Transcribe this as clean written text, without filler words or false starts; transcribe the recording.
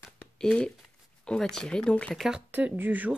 Et on va tirer donc la carte du jour.